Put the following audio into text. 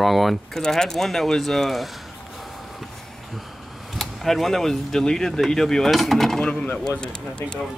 Wrong one. Because I had one that was deleted, the EWS, and then one of them that wasn't, and I think that was.